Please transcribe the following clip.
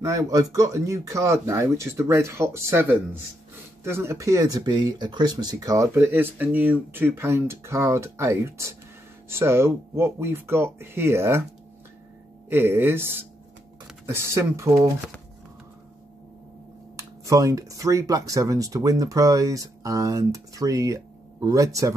Now, I've got a new card now, which is the Red Hot Sevens. Doesn't appear to be a Christmassy card, but it is a new £2 card out. So what we've got here is a simple find 3 black sevens to win the prize and 3 red sevens.